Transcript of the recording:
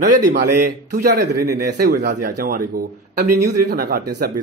နောက်ရက်တွေမှာလည်းထူးခြားတဲ့သတင်းတွေနဲ့စိတ်ဝင်စားစရာအကြောင်းအရာတွေကို MD News သတင်းဌာနကတင်ဆက်ပေး